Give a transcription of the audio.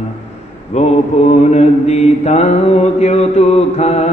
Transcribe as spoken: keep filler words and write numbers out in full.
Vo punadita tyo.